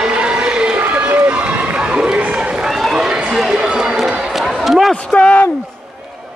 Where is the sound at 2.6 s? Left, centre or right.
Centre.